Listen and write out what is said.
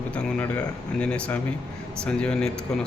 అద్భుతంగా ఉన్నాడుగా ఆంజనేయ స్వామి సంజీవని ఎత్తుకొని.